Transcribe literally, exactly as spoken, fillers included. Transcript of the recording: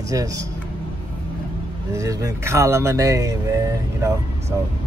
Just, it's just been calling my name, man, you know, so.